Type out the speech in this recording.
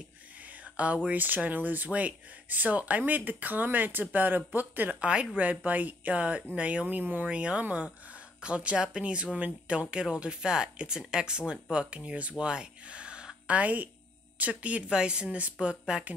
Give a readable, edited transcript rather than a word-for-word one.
Where he's trying to lose weight. So I made the comment about a book that I'd read by Naomi Moriyama called Japanese Women Don't Get Old or Fat. It's an excellent book, and here's why. I took the advice in this book back in